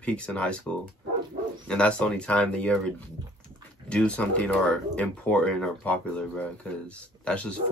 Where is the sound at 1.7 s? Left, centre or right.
Centre.